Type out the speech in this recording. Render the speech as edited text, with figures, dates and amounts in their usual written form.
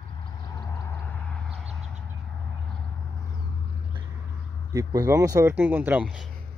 Y pues vamos a ver qué encontramos.